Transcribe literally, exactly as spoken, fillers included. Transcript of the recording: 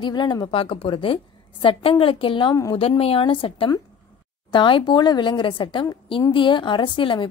பதிவில் நம்ம பார்க்க போகிறது சட்டங்களுக்கெல்லாம் முதன்மையான சட்டம், தாய் போல விளங்குற சட்டம், இந்திய அரசியலமைப்பு.